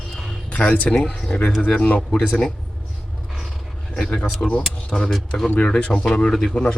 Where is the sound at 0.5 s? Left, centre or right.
Left.